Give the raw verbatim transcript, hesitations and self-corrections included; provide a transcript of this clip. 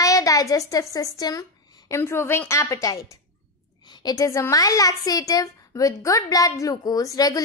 Digestive system, improving appetite. It is a mild laxative with good blood glucose regulation.